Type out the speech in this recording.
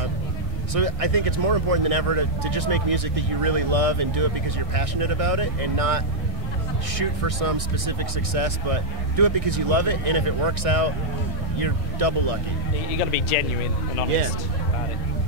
So I think it's more important than ever to just make music that you really love and do it because you're passionate about it and not shoot for some specific success, but do it because you love it, and if it works out, you're double lucky. You got to be genuine and honest about it.